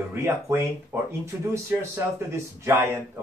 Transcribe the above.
Reacquaint or introduce yourself to this giant of